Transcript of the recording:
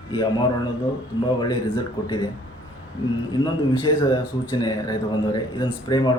ಈ ಅಮಾರೋ ಅನ್ನೋದು ತುಂಬ ಒಳ್ಳೆಯ ರಿಸಲ್ಟ್ ಕೊಟ್ಟಿದೆ. ಇನ್ನೊಂದು ವಿಶೇಷ ಸೂಚನೆ ರೈತ ಬಾಂಧವರೇ, ಇದನ್ನು ಸ್ಪ್ರೇ.